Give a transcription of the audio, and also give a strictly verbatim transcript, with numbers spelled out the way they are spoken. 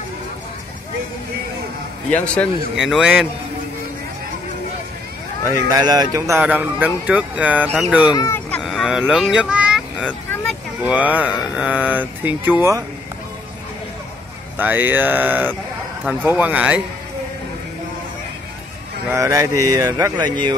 Giáng sinh, ngày Noel. Và hiện tại là chúng ta đang đứng trước thánh đường lớn nhất của Thiên Chúa tại thành phố Quảng Ngãi. Và ở đây thì rất là nhiều.